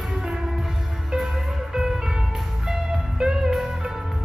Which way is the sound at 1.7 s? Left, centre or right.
Centre.